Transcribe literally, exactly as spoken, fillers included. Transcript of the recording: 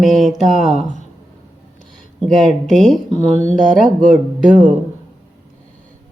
మేత. గడ్డి ముందర గొడ్డు.